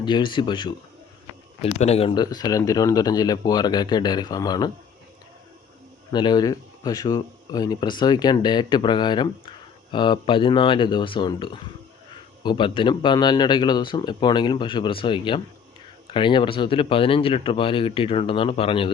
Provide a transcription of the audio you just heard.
Jersey പശു വിൽപ്പനയ്ക്കുണ്ട്. സ്ഥലം തിരുവനന്തപുരം ജില്ല പൂവാർ KK dairy ഫാമാണ്. നിലവിൽ പശു ഇനി പ്രസവിക്കാൻ ഡേറ്റ് പ്രകാരം 14 ദിവസമുണ്ട്. അപ്പോൾ 10-നും 14-നും ഇടയ്ക്കുള്ള ദിവസം എപ്പോൾ വേണമെങ്കിലും പശു പ്രസവിക്കാം. കഴിഞ്ഞ പ്രസവത്തിൽ 15 ലിറ്റർ പാല് കിട്ടിയിട്ടുണ്ടെന്നാണ് പറഞ്ഞത്.